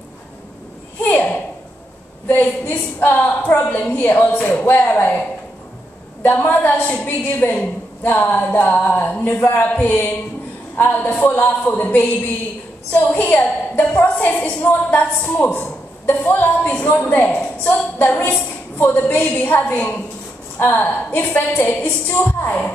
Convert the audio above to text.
Here, there is this problem here also, whereby the mother should be given the nevirapine, the follow-up for the baby. So here, the process is not that smooth. The follow-up is not there. So the risk for the baby having infected is too high.